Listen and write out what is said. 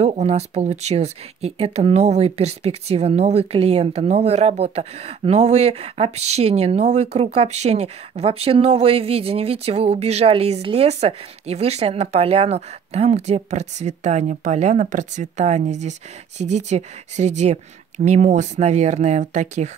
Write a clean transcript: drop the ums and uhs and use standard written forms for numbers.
У нас получилось. И это новые перспективы, новые клиенты, новая работа, новые общения, новый круг общения, вообще новое видение. Видите, вы убежали из леса и вышли на поляну, там, где процветание, поляна процветания. Здесь сидите среди мимоз, наверное, вот таких.